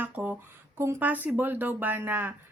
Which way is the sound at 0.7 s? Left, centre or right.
Right.